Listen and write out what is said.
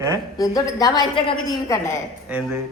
എന്തുകൊണ്ട് ഞാൻ മരിച്ചൊക്കെ ജീവിക്കണ്ടേ? എന്ത്?